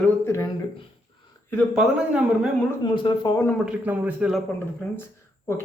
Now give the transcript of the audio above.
72. இது 15 நம்பருமே முழுக்க முழுசாக power number, trick number வச்சு எல்லாம் பண்ணுறது ஃப்ரெண்ட்ஸ். ஓகே.